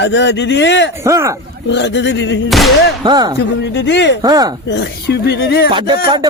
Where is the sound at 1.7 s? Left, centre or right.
Left.